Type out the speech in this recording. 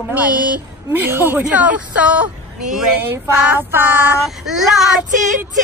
มี มี โซโซ มี เรฟาฟา ลาทีที.